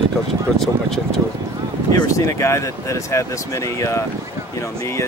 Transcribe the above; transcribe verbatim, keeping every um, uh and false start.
Because you put so much into it. You ever seen a guy that, that has had this many, uh, you know, knee